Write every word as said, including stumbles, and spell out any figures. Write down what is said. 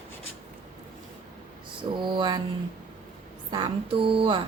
ส่วน สามตัว